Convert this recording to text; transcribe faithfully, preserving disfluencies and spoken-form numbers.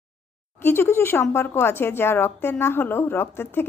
কিছু কিছু সম্পর্ক আছে যা রক্তের না হলেও রক্তের থেকে।